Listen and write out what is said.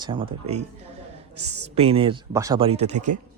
আমাদের এই স্পেনের বাসা বাড়িতে থেকে।